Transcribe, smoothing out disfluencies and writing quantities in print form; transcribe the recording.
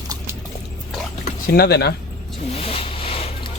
చిన్నదేనా?